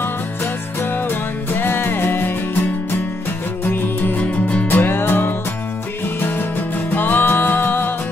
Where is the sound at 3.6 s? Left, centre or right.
Left.